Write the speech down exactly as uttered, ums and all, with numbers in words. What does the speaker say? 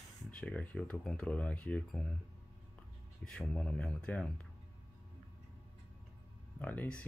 Vamos chegar aqui, eu tô controlando aqui com e filmando ao mesmo tempo. Olha aí em cima.